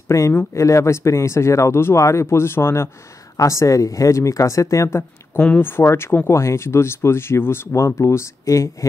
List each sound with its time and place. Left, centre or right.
0.1 s speech: left